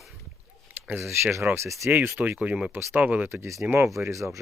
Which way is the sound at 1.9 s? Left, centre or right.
Right.